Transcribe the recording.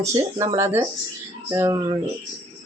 നമ്മളത്.